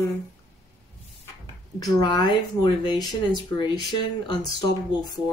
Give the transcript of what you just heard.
Drive, motivation, inspiration, unstoppable force.